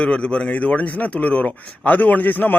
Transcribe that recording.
வருது பாருங்க. இது உடஞ்சிச்சுன்னா துளிர் வரும். அது உடஞ்சிச்சுன்னா.